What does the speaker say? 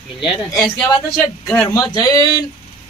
મિલ્યા ને. એસકે વાત છે, ઘરમાં જઈને.